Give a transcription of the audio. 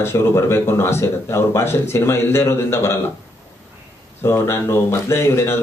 ಭಾಷೆಯವರು ಬರಬೇಕು ಅನ್ನೋ ಆಸೆ ಇರುತ್ತೆ. ಅವ್ರ ಭಾಷೆಯಲ್ಲಿ ಸಿನಿಮಾ ಇಲ್ಲದೆ ಇರೋದ್ರಿಂದ ಬರಲ್ಲ. ಸೊ ನಾನು ಮೊದಲೇ ಇವರೇನಾದರೂ.